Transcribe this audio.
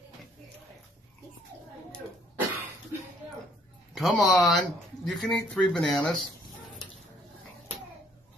Come on. You can eat 3 bananas.